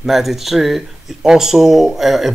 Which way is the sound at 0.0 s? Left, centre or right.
Centre.